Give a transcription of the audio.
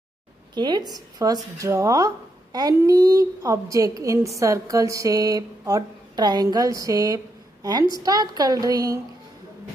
Kids, first draw any object in circle shape or triangle shape and start coloring.